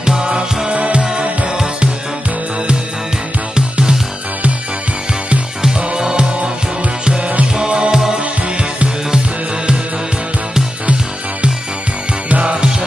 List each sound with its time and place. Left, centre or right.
0.0 s music: right
0.7 s music: right
3.5 s music: right
5.9 s music: right
7.5 s music: right
12.3 s music: right